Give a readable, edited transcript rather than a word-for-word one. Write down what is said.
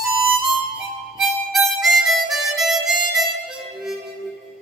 (no speech)